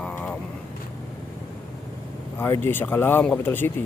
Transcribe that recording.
RJ Sakalam, Capital City.